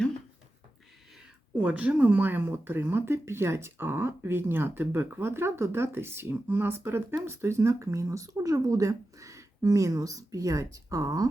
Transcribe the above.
Отже, ми маємо отримати 5а відняти b квадрат, додати 7. У нас перед m стоїть знак мінус. Отже, буде мінус 5а.